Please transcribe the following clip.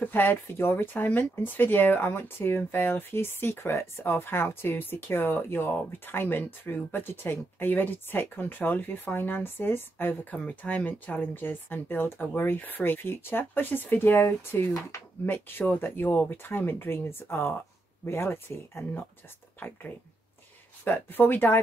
Prepared for your retirement? In this video, I want to unveil a few secrets of how to secure your retirement through budgeting. Are you ready to take control of your finances, overcome retirement challenges, and build a worry-free future? Watch this video to make sure that your retirement dreams are reality and not just a pipe dream. But before we dive